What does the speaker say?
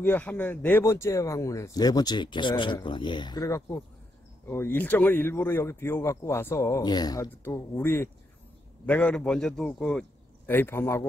함에 네 번째 방문했어요. 네 번째 계속 오셨구나. 예. 그래갖고 일정을 일부러 여기 비워갖고 와서 예. 또 우리 내가 먼저도 그 에이팜하고.